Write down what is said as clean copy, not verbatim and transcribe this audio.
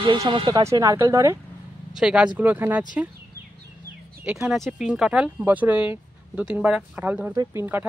যেই সমস্ত গাছে নারকেল ধরে সেই গাছগুলো এখানে আছে। এখানে আছে পিন কাঁঠাল, বছরে 2-3 বার কাঁঠাল ধরবে পিন কাঁঠাল।